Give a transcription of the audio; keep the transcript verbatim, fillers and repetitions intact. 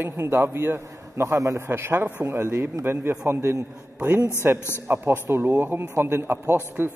Da wir noch einmal eine Verschärfung erleben, wenn wir von den Princeps Apostolorum, von den Apostel.